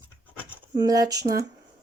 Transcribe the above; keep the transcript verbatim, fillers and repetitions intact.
Mleczne.